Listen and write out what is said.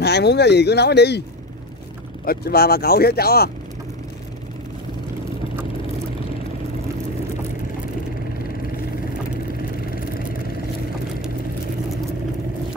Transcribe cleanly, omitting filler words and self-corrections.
Hai muốn cái gì cứ nói đi, bà cậu sẽ cho.